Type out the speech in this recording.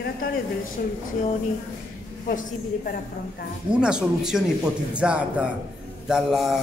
Migratoria e delle soluzioni possibili per affrontarlo. Una soluzione ipotizzata dalla